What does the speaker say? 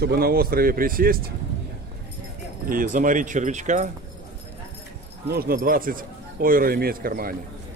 Чтобы на острове присесть и заморить червячка, нужно 20 евро иметь в кармане.